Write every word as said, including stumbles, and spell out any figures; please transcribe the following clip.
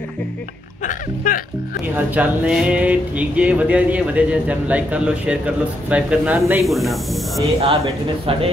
کی حال چال نیں؟ ٹھیک جے؟ ودھیا جی، ودھیا جی۔ چینل لائک کر لو، شیئر کر لو، سبسکرائب کرنا نہیں بھلنا۔ ایہہ آ بیٹھے نیں ساڈے۔